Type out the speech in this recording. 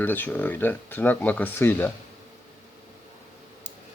Şöyle tırnak makasıyla.